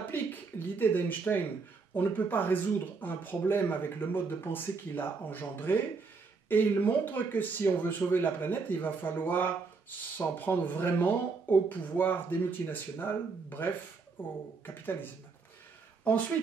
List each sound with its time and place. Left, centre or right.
0.1 s speech: left